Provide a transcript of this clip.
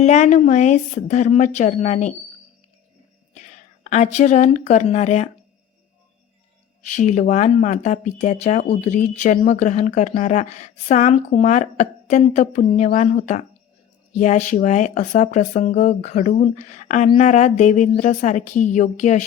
कल्याणमय धर्मचरणाने आचरण करणाऱ्या शीलवान मातापित्याच्या उदरी जन्मग्रहण करणारा सामकुमार अत्यंत पुण्यवान होता. याशिवाय असा प्रसंग घडवून आणणारा देवेंद्रसारखी योग्य.